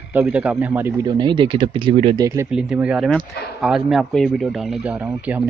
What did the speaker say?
तो अभी तक आपने हमारी वीडियो नहीं देखी तो पिछली वीडियो देख ले प्लिंथिंग के बारे में। आज मैं आपको ये वीडियो डालने जा रहा हूँ कि हमने।